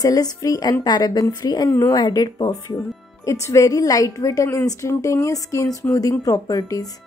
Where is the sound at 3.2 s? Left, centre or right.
Left.